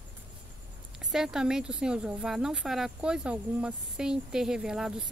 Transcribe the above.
Certamente o Senhor Jeová não fará coisa alguma sem ter revelado.